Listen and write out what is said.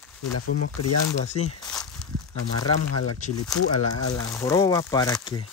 Y la fuimos criando así. Amarramos a la chilipú, a la joroba para que